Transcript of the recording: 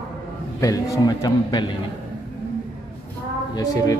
Bel, semacam bel ini. Ya, sirip.